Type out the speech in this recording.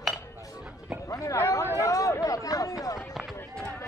Run it out, run it out. You're up, you're up, you're up.